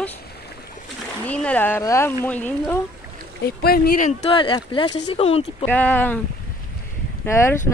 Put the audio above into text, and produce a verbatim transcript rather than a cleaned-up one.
Lindo, la verdad, muy lindo. Después miren todas las playas, es como un tipo acá. A ver, es una